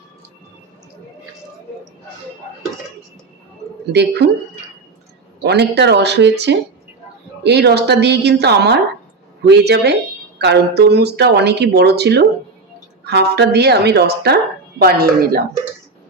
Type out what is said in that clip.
দেখুন অনেকটা রস হয়েছে। এই রসটা দিয়ে কিন্তু আমার হয়ে যাবে, কারণ তরমুজটা অনেকই বড় ছিল। হাফটা দিয়ে আমি রসটা বানিয়ে নিলাম।